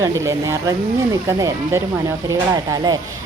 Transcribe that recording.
കണ്ടില്ലേ, നിറഞ്ഞു നിൽക്കുന്ന എന്തൊരു മനോഹരികളായിട്ടല്ലേ.